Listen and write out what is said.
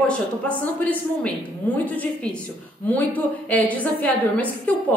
Poxa, eu tô passando por esse momento muito difícil, muito desafiador, mas o que eu posso?